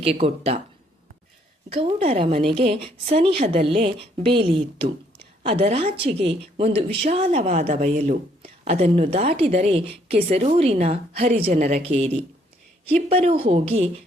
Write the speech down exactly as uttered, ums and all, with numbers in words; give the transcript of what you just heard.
ಕೊಟ್ಟ. ಗೌಡರ ಮನೆಗೆ ಸನಿಹದಲ್ಲೇ ಬೇಲಿಯಿತ್ತು. ಅದರಾಚೆಗೆ ಒಂದು ವಿಶಾಲವಾದ ಬಯಲು. ಅದನ್ನು ದಾಟಿದರೆ ಕೆಸರೂರಿನ ಹರಿಜನರ ಕೇರಿ. ಇಬ್ಬರೂ ಹೋಗಿ.